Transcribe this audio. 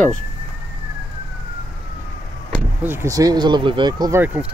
As you can see, it is a lovely vehicle, very comfortable.